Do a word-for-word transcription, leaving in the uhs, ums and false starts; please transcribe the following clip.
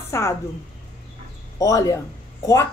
Assado. Olha, coca.